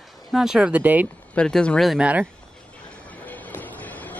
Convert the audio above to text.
Not sure of the date, but it doesn't really matter.